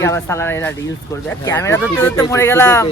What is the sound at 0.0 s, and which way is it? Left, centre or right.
Speech, centre.